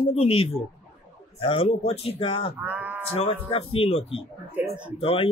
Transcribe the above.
Do nível. Ela não pode ficar, senão vai ficar fino aqui. Entendi. Então aí.